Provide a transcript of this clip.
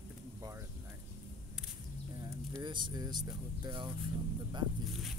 Bar at night. And this is the hotel from the back view.